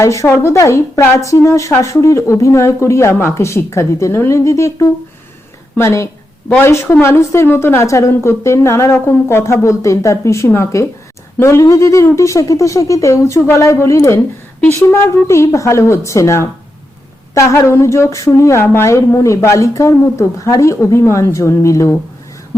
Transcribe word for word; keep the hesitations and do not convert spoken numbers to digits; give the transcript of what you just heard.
সর্বদাই প্রাচীনা শাশুড়ির অভিনয় করিয়া মাকে শিক্ষা দিতেন। নলিনী দিদি একটু মানে বয়স্ক মানুষদের মতন আচরণ করতেন, নানা রকম কথা বলতেন তার পিসিমাকে। নলিনী দিদি রুটি সেকিতে সেকিতে উঁচু গলায় বলিলেন, পিসিমার রুটি ভালো হচ্ছে না। তাহার অনুযোগ শুনিয়া মায়ের মনে বালিকার মতো ভারী অভিমান জন্মিল।